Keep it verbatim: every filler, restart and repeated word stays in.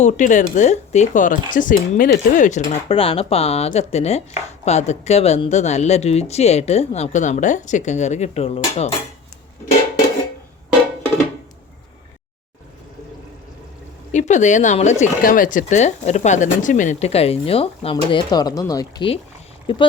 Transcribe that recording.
കൂട്ടിയിടരുത്, തീ കുറച്ച് സിമ്മിലിട്ട് വേവിച്ചെടുക്കണം. അപ്പോഴാണ് പാകത്തിന് പതുക്കെ വെന്ത് നല്ല രുചിയായിട്ട് നമുക്ക് നമ്മുടെ ചിക്കൻ കറി കിട്ടുള്ളൂ കേട്ടോ. ഇപ്പോൾ ഇതേ നമ്മൾ ചിക്കൻ വെച്ചിട്ട് ഒരു പതിനഞ്ച് മിനിറ്റ് കഴിഞ്ഞു. നമ്മളിതേ തുറന്ന് നോക്കി. ഇപ്പോൾ.